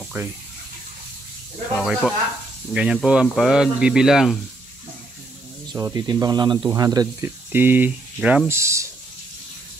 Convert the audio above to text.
Okay. Okay po. Ganyan po ang pagbibilang. So titimbang lang ng 250 grams.